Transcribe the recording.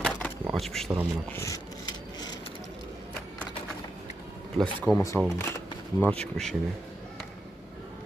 Bunu açmışlar amına koyayım. Plastik olmasa alınır. Bunlar çıkmış yeni.